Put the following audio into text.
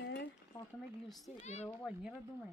فاطمه گیوسته ایره بابا نیره دومه.